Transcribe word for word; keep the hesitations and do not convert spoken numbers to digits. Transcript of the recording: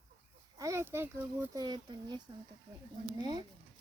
Ale te koguty to nie są takie inne.